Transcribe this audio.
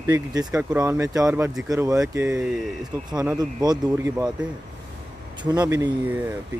Pig जिसका कुरान में 4 बार जिक्र हुआ है कि इसको खाना तो बहुत दूर की बात है, छूना भी नहीं है पिग।